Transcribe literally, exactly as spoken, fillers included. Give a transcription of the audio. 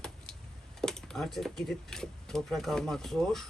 Artık gidip toprak almak zor.